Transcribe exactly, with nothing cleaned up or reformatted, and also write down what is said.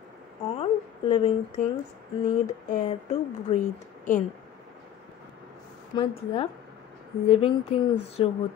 All living things need air to breathe in. मतलब living things जो होते।